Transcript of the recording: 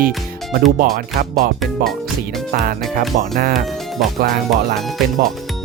มาดูเบาะกันครับ เบาะเป็นเบาะสีน้ำตาลนะครับ เบาะหน้า เบาะกลาง เบาะหลังเป็นเบาะ